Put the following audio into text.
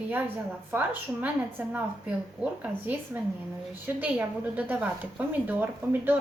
Я взяла фарш, у мене це навпіл курка зі свининою. Сюди я буду додавати помідор. Помідор.